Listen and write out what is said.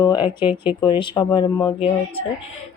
একে একে করে সবার মগে হচ্ছে।